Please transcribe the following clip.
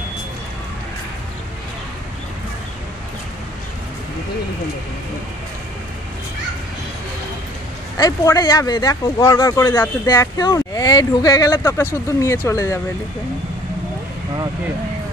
এই পড়ে যাবে, দেখো গড় গড় করে যাচ্ছে, দেখো। এই ঢুকে গেলে তোকে শুধু নিয়ে চলে যাবে এলিফ্যান্ট। হ্যাঁ, কে?